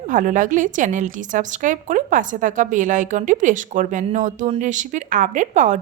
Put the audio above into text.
ভালো লাগলে চ্যানেলটি সাবস্ক্রাইব করে পাশে থাকা বেল আইকনটি প্রেস করবেন নতুন রেসিপির আপডেট পাওয়ার।